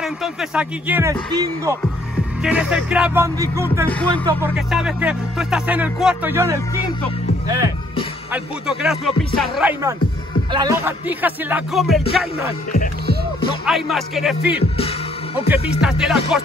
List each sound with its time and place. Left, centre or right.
0.0 s speech: centre
1.3 s music: centre
2.4 s speech: centre
3.9 s speech: centre
7.4 s music: centre
8.3 s speech: centre
13.7 s speech: centre
14.8 s music: centre
15.8 s speech: centre